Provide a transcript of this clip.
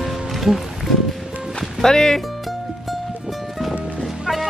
Honey!